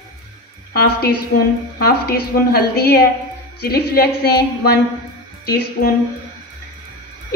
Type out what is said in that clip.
Half teaspoon हल्दी है, chilli flakes हैं 1 टीस्पून।